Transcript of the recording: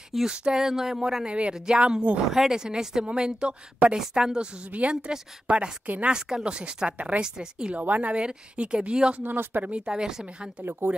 Y ustedes no demoran en ver ya mujeres en este momento prestando sus vientres para que nazcan los extraterrestres, y lo van a ver, y que Dios no nos permita ver semejante locura.